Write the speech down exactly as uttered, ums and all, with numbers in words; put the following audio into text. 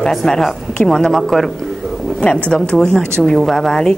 Mert ha kimondom, akkor nem tudom, túl nagy súlyúvá válik.